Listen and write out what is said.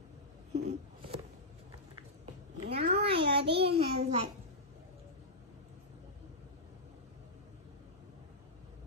Now I already have like.